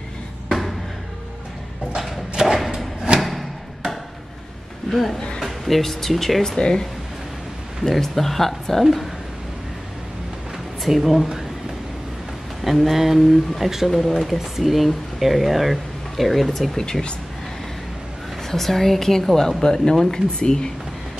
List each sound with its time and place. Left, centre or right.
0.5 s music: centre
2.3 s a sound: centre
3.2 s music: centre
4.8 s a woman's voice: centre
7.9 s speech: centre
10.8 s speech: centre
12.6 s speech: centre
16.7 s speech: centre
18.5 s speech: centre